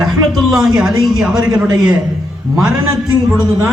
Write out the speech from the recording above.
ரஹ்மத்துல்லாஹி அலைஹி அவர்களுடைய மரணத்தின் பொழுதுதான்.